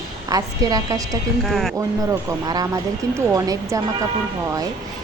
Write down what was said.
আজকের আকাশটা কিন্তু অন্যরকম। আর আমাদের কিন্তু অনেক জামা কাপড় হয়।